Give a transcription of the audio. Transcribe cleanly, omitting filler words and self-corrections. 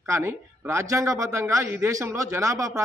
కానీ రాజ్యాంగబద్ధంగా ఈ దేశంలో జనాభా